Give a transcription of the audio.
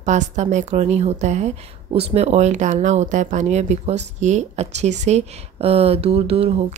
Pasta macaroni होता है उसमें ऑयल डालना होता है पानी में, because ये अच्छे से दूर दूर हो।